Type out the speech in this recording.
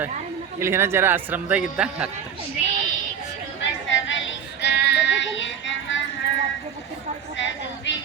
ಇಲ್ಲಿ ಏನ ಜರ ಆಶ್ರಮದಾಗ ಇದ್ದಂಗೆ ಆಗ್ತದೆ. ಶ್ರೀ ಗುರು ಬಸವಲಿಂಗಾಯ ನಮಃ. ಸದುವಿ.